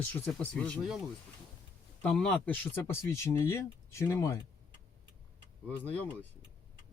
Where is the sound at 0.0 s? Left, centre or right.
Centre.